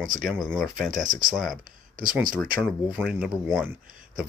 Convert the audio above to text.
Once again with another fantastic slab. This one's the Return of Wolverine number 1. The